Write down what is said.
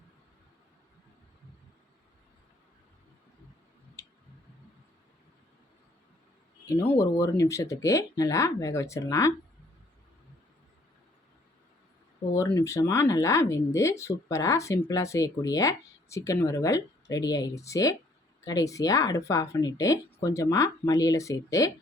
இன்னும் ஒரு நிமிஷத்துக்கு நல்லா வேக வச்சிடலாம். ஒரு நிமிஷமாக நல்லா வெந்து சூப்பராக சிம்பிளாக செய்யக்கூடிய சிக்கன் வறுவல் ரெடி ஆயிடுச்சு. கடைசியாக அடுப்பை ஆஃப் பண்ணிவிட்டு கொஞ்சமாக மல்லியில் சேர்த்து.